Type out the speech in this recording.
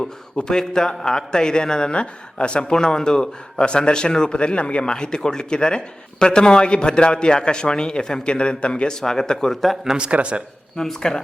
ಉಪಯುಕ್ತ ಆಗ್ತಾ ಇದೆ ಅನ್ನೋದನ್ನು ಸಂಪೂರ್ಣ ಒಂದು ಸಂದರ್ಶನ ರೂಪದಲ್ಲಿ ನಮಗೆ ಮಾಹಿತಿ ಕೊಡಲಿಕ್ಕಿದ್ದಾರೆ. ಪ್ರಥಮವಾಗಿ ಭದ್ರಾವತಿ ಆಕಾಶವಾಣಿ FM ಕೇಂದ್ರದಿಂದ ತಮಗೆ ಸ್ವಾಗತ ಕೋರುತ್ತಾ ನಮಸ್ಕಾರ ಸರ್. ನಮಸ್ಕಾರ.